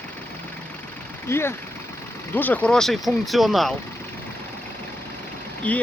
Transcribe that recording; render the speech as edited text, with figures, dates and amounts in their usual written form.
І дуже хороший функціонал. І